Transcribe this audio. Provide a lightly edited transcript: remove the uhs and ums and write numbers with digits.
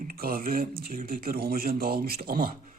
Kahve çekirdekleri homojen dağılmıştı ama